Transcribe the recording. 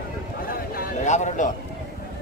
52.